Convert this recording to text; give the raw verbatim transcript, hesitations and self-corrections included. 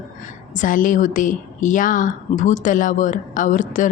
झाले होते. या भूतलावर अवतरले.